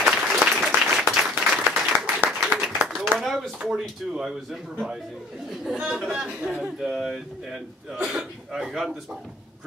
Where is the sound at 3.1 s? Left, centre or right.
Centre.